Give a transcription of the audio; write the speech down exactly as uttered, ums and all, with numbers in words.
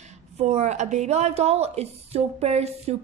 For a Baby Alive doll is super, super.